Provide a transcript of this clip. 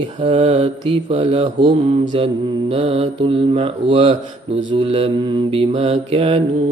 فلهم جنات المأوى نزلا بما كانوا.